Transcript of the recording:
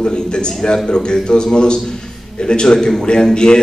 De la intensidad, pero que de todos modos el hecho de que murieran 10,